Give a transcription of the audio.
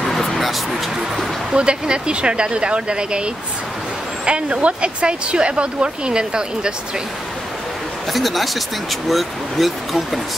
The best way to do that. We'll definitely share that with our delegates. And what excites you about working in the dental industry? I think the nicest thing to work with companies.